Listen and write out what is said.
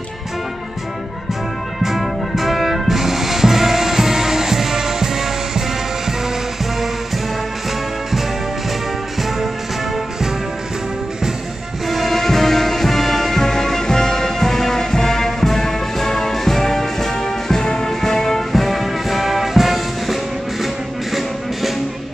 (no speech)